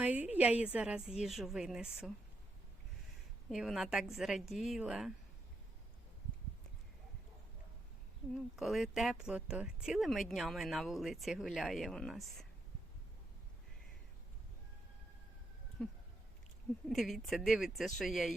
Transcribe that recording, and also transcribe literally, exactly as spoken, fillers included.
Я їй зараз їжу винесу. І вона так зраділа. Ну, коли тепло, то цілими днями на вулиці гуляє у нас. Дивіться, дивиться, що я.